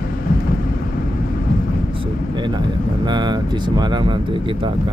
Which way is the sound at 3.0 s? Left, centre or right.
Centre.